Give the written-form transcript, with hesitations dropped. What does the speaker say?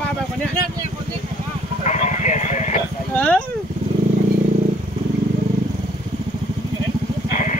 บ้านไปคนเนี้ย เนี่ยคนนี้ เออ